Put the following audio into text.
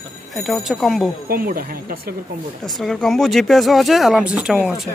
এটা হচ্ছে কম্বো। কম্বোটা, হ্যাঁ, টাচলকের কম্বোটা। টাচলকের কম্বো, জিপিএসও আছে, অ্যালার্ম সিস্টেমও আছে।